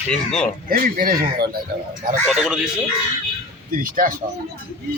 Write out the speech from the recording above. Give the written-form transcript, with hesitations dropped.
Fresh গো। Heavy পেরেছি মোরলা এটা ভালো। কত করে দিয়েছো? 30 টাকা।